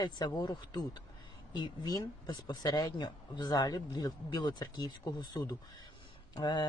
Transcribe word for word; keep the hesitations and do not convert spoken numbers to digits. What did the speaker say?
Ворог тут. І він безпосередньо в залі Білоцерківського суду. Е,